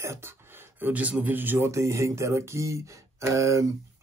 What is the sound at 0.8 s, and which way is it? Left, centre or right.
Speech, right.